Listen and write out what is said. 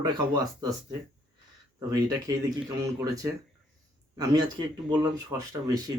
ওটা খাবো আস্তে আস্তে, তবে এটা খেয়ে দেখি কেমন করেছে। আমি আজকে একটু বললাম সসটা বেশি।